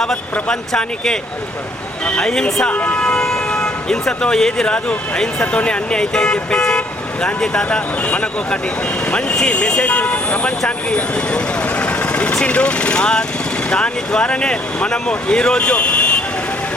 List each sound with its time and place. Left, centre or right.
0.8 s speech: centre
2.6 s speech: left
10.7 s vehicle: centre
12.3 s speech: centre